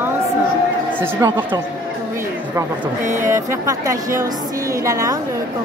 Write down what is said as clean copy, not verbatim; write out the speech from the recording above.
C'est super important. Oui. Super important. Et faire partager aussi la langue.